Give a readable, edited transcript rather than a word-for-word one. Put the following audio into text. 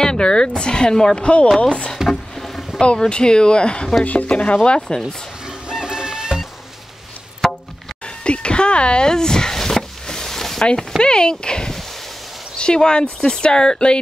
Standards and more poles over to where she's gonna have lessons. Because I think she wants to start lay